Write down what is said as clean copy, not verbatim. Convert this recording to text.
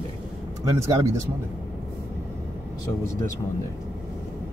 Then it's got to be this Monday. So it was this Monday.